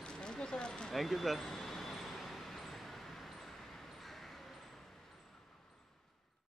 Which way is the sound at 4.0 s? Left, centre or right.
Centre.